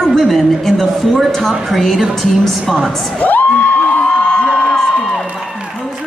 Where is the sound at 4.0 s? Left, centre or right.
Centre.